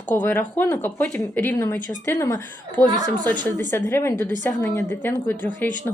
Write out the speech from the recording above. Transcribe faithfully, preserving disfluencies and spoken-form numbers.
Рахунок, а потім рівними частинами по вісімсот шістдесят гривень до досягнення дитинкою трьохрічного.